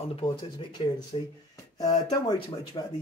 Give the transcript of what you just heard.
On the board, so it's a bit clearer to see. Don't worry too much about the